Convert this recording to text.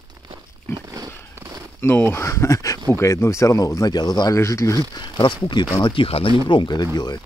Ну, пукает, но все равно, знаете, она лежит, лежит, распухнет, она тихо, она не громко это делает.